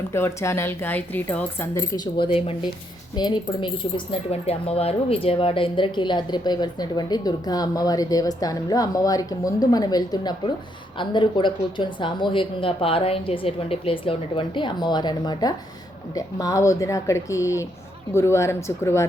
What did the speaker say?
To our channel Gayatri talks. అందరికీ శుభోదయం అండి. నేను ఇప్పుడు మీకు చూపిస్తున్నటువంటి అమ్మవారు విజయవాడ ఇంద్రకీలాద్రిపై వెలిసినటువంటి దుర్గా అమ్మవారి దేవస్థానంలో అమ్మవారికి ముందు మనం వెళ్తున్నప్పుడు అందరూ కూడా కూర్చొని సామూహికంగా పారాయణ చేసేటువంటి ప్లేస్లో ఉన్నటువంటి అమ్మవారు అనమాట. అంటే మా వదిన అక్కడికి గురువారం శుక్రవారం.